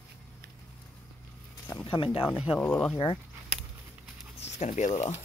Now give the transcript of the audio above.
So I'm coming down the hill a little here. It's just going to be a little.